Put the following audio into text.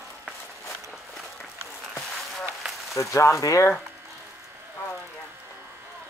The John Deere? Oh, yeah.